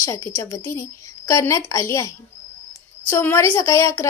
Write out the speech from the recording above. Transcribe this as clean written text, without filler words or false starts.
शाखेच्या वतीने करण्यात आली आहे. सोमवारी सकाळी 11.